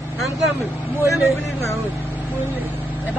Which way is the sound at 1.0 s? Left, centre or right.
Left.